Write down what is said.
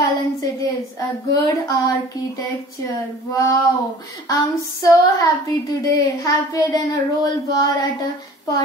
Balance it is. A good architecture. Wow. I'm so happy today. Happier than a roll bar at a party.